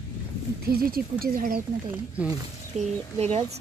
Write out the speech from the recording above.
इथे जी चिकूची झाडं आहेत ना ताई, ते वेगळ्याच.